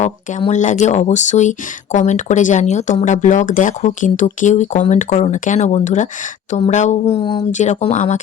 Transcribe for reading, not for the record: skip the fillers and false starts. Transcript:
কেমন লাগে অবশ্যই কমেন্ট করে জানিও। তোমরা ব্লগ দেখো কিন্তু কেউই কমেন্ট করো না কেন বন্ধুরা? তোমরাও যেরকম আমাকে।